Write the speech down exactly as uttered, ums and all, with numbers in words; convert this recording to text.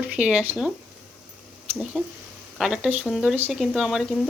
ফিরে আসলাম। দেখেন কালারটা সুন্দর এসে কিন্তু আমার কিন্তু।